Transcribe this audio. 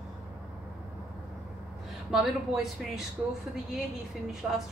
My middle boy's finished school for the year. He finished last